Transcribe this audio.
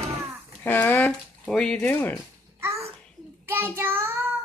Huh? What are you doing?